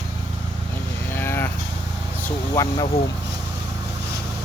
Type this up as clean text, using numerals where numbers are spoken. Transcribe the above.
นี่ สุวรรณภูมิ